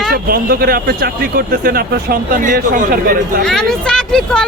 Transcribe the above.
এসব বন্ধ করে আপনি চাকরি করতেছেন, আপনার সন্তান নিয়ে সংসার করেন। আমি চাকরি।